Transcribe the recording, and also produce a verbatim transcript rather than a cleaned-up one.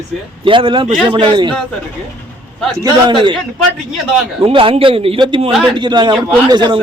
தேவையில்லாம பிரச்சனை பண்ணாதீங்க. சார் இருக்கு சார். டிக்கெட் வாங்குனீங்க. நிப்பாட்டிருக்கீங்க, இந்த வாங்க. உங்க அங்கே இருபத்தி மூணு டிக்கெட் வாங்க, அப்படி போக முடியாது சார்.